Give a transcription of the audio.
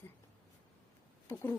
По кругу.